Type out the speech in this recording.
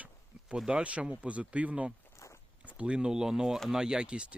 В подальшому позитивно вплинуло на якість.